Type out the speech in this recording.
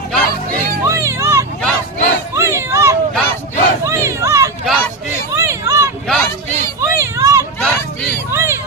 Justice! We want justice! We want justice! We want justice! We want justice! We want justice! We.